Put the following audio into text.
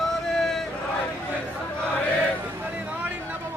നിങ്ങൾ ഈ നാടിന്റെ.